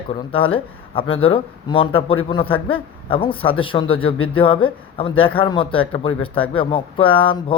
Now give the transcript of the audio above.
করুন, তাহলে আপনাদেরও মনটা পরিপূর্ণ থাকবে এবং ছাদের সৌন্দর্য বৃদ্ধি হবে এবং দেখার মতো একটা পরিবেশ থাকবে এবং প্রাণ।